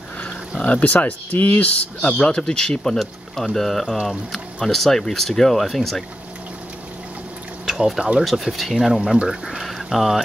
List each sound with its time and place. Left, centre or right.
0.6 s speech: left
3.0 s speech: centre
7.6 s a sound: centre
8.2 s speech: centre